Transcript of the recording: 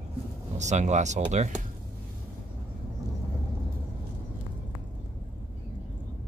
Little sunglass holder.